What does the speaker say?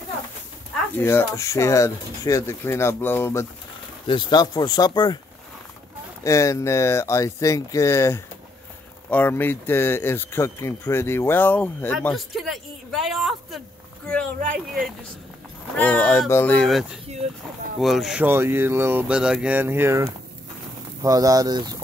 Yeah, she had to clean up a little bit the stuff for supper, and I think our meat is cooking pretty well. I'm just gonna eat right off the grill right here. Just Oh, I believe it. We'll show you a little bit again here how that is.